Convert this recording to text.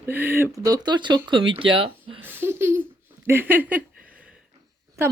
Bu doktor çok komik ya.